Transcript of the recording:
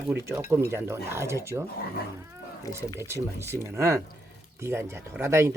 얼굴이 조금 이제 나아졌죠. 그래서 며칠만 있으면은 네가 이제 돌아다니.